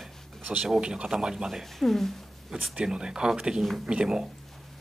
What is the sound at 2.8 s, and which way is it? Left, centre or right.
Speech, centre.